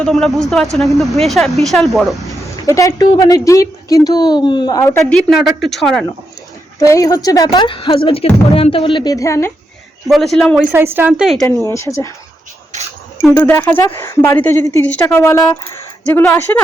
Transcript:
তোমরা বুঝতে পারছো না, কিন্তু বিশাল বড়। এটা একটু মানে ডিপ, কিন্তু ওটা ডিপ না, ওটা একটু ছড়ানো। তো এই হচ্ছে ব্যাপার। হাজব্যান্ডকে ধরে আনতে বললে বেঁধে আনে, বলেছিলাম ওই সাইজটা আনতে, এটা নিয়ে এসেছে। কিন্তু দেখা যাক, বাড়িতে যদি 30 টাকাওয়ালা যেগুলো আসে না।